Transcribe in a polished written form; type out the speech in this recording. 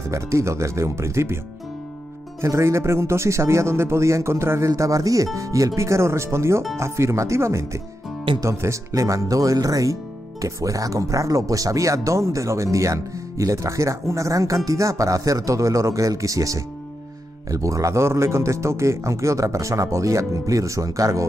Advertido desde un principio. El rey le preguntó si sabía dónde podía encontrar el tabardie, y el pícaro respondió afirmativamente. Entonces le mandó el rey que fuera a comprarlo, pues sabía dónde lo vendían, y le trajera una gran cantidad para hacer todo el oro que él quisiese. El burlador le contestó que, aunque otra persona podía cumplir su encargo